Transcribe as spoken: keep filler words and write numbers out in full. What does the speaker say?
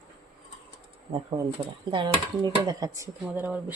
দেখো বন্ধুরা, দাঁড়াও, মেপে দেখাচ্ছি তোমাদের আবার।